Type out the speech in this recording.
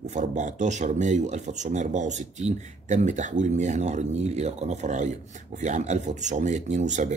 وفي 14 مايو 1964 تم تحويل مياه نهر النيل إلى قناة فرعية. وفي عام 1972.